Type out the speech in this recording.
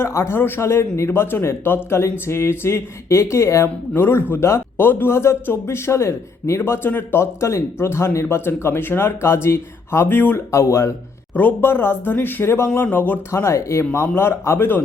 2018 সালের নির্বাচনের তৎকালীন CEC AKM Nurul Huda ও 2024 সালের নির্বাচনের তৎকালীন প্রধান নির্বাচন কমিশনার কাজী হাবিবুল আউয়াল। রোববার রাজধানীর শেরেবাংলা নগর থানায় এ মামলার আবেদন।